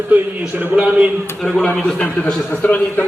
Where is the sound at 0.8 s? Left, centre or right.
Centre.